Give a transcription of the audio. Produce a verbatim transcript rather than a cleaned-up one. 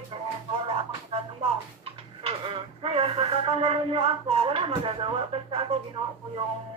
Kaya wala ako sa kanila. Mm-mm. Ngayon, pag tatanggalin niyo ako, wala magagawa. Basta ako, ginawa ko yung